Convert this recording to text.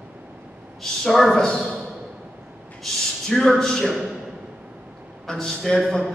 Service, stewardship, and steadfastness.